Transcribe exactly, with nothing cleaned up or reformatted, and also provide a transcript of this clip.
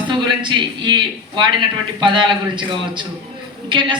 వస్తువు గురించి ఈ వాడినటువంటి పదాల గురించి కావచ్చు, ముఖ్యంగా.